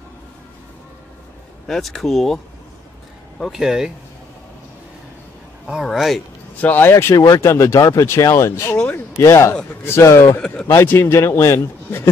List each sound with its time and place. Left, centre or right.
1.7 s speech: centre
3.4 s speech: centre
5.7 s speech: centre
6.6 s a man's voice: left
10.4 s a man's voice: centre
10.7 s a man's voice: left